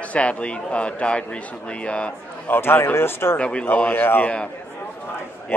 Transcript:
Sadly died recently. Oh, Tiny Lister? That we lost, yeah.